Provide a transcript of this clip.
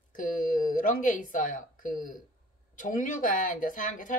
그런 게 있어요. 그 종류가 이제 사람게.